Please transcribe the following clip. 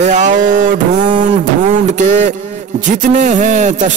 आओ ढूंढ ढूंढ के जितने हैं।